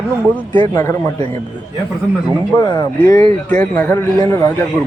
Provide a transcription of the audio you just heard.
போது தேர் நகர மாட்டேங்கிறது. ரொம்ப அப்படியே தேர் நகரலையேன்னு ராஜாவுக்கு ஒரு.